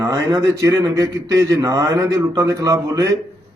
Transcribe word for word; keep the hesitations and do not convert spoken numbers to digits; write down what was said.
نہ ایہناں دے چہرے ننگے کیتے، جے نہ ایہناں دے لٹاں دے خلاف بولے۔